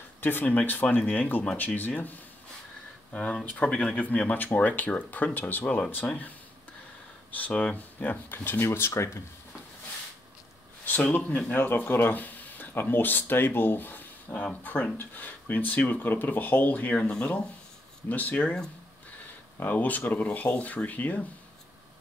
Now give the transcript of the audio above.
Definitely makes finding the angle much easier. It's probably going to give me a much more accurate print as well, I'd say. So yeah, continue with scraping. So looking at now that I've got a more stable print, we can see we've got a bit of a hole here in the middle, in this area. We've also got a bit of a hole through here.